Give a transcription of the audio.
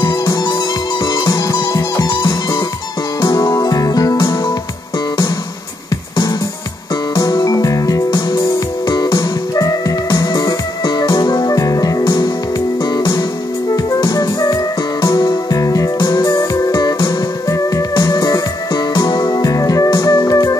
(no speech)